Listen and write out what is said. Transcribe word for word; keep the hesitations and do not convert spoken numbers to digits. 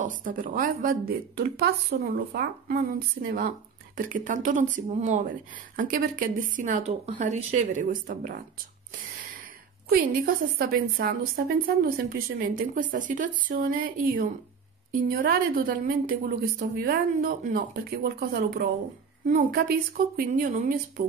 Però, eh, va detto, il passo non lo fa, ma non se ne va, perché tanto non si può muovere, anche perché è destinato a ricevere questo abbraccio. Quindi cosa sta pensando? Sta pensando semplicemente: in questa situazione io ignorare totalmente quello che sto vivendo? No, perché qualcosa lo provo. Non capisco, quindi io non mi espongo.